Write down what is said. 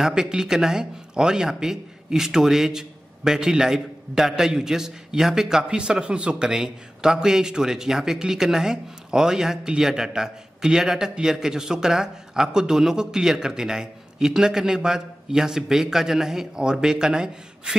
यहाँ पे क्लिक करना है और यहाँ पे storage, battery life, data uses, यहाँ पे काफ़ी सारे ऑप्शन शो करें। तो आपको यहाँ स्टोरेज यहाँ पे क्लिक करना है और यहाँ clear data, clear cache show करा, आपको दोनों को क्लियर कर देना है। इतना करने के बाद यहाँ से बैक आ जाना है और बैक आना है। फिर।